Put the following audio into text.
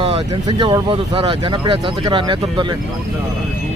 ಜನಸಂಖ್ಯೆ ಓಡ್ಬೋದು ಸರ್, ಜನಪ್ರಿಯ ಶಾಸಕರ ನೇತೃತ್ವದಲ್ಲಿ?